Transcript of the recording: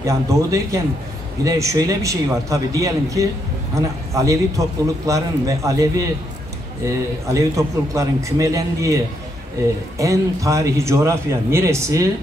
Yani Doğu derken bir de şöyle bir şey var tabii, diyelim ki hani Alevi toplulukların ve Alevi toplulukların kümelendiği en tarihi coğrafya neresi?